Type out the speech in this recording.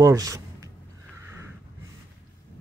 Барс.